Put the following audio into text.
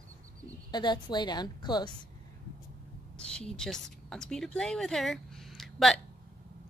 That's lay down. Close. She just wants me to play with her. But